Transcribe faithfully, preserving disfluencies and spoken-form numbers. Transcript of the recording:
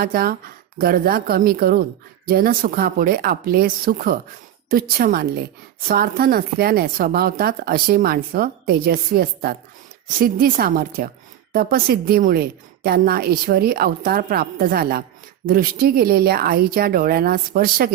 गरजा कमी करून जनसुखापुढे आपले सुख तुच्छ मानले. स्वार्थ नसल्याने स्वभावताच अशी माणसं तेजस्वी असतात. सिद्धी सामर्थ्य. तपसिद्धीमुळे त्यांना ईश्वरी अवतार प्राप्त झाला. दृष्टी गेलेल्या आईच्या डोळ्यांना स्पर्श.